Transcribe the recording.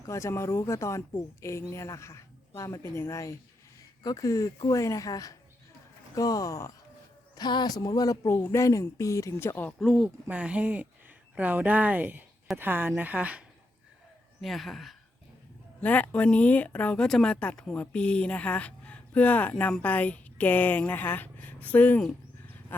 ก็จะมารู้ก็ตอนปลูกเองเนี่ยแหละค่ะ ว่ามันเป็นอย่างไร ก็คือกล้วยนะคะ ก็ ถ้าสมมุติว่าเราปลูกได้1 ปีถึงจะออกลูกมาให้เราได้ทานนะคะ เนี่ยค่ะ และวันนี้เราก็จะมาตัดหัวปีนะคะ เพื่อนำไปแกงนะคะ ซึ่ง